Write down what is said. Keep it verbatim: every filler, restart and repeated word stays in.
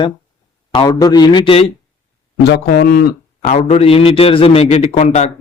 Outdoor ইউনিটেই যখন outdoor ইউনিটের যে ম্যাগনেটিক কন্টাক্ট।